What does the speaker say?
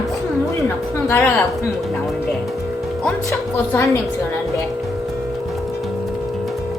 콩물이나 콩 갈아가 콩물이 나오는데 엄청 고소한 냄새가 나는데.